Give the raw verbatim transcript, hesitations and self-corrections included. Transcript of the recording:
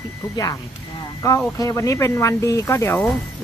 ทุกอย่าง จ้า ก็โอเค วันนี้เป็นวันดีก็เดี๋ยว